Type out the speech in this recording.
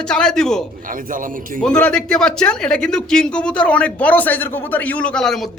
চালাই দিব। আমি চালামু কিং। বন্ধুরা দেখতে পাচ্ছেন, এটা কিন্তু কিং কবুতর, অনেক বড় সাইজের কবুতর, ইয়েলো কালারের মধ্যে।